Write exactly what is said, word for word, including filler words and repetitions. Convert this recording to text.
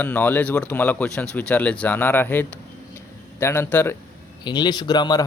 नॉलेजवर तुम्हाला क्वेश्चन्स विचारले जाणार आहेत. त्यानंतर इंग्लिश ग्रामर.